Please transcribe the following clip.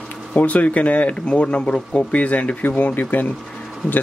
Also you can add more number of copies, and if you want you can just